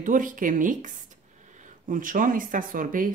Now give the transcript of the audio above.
Durchgemixt und schon ist das Sorbet